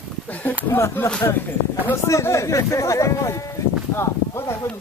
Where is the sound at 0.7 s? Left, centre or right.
Left.